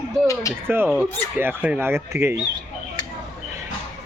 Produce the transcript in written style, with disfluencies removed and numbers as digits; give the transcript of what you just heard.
দেখছো এখন আগের থেকেই।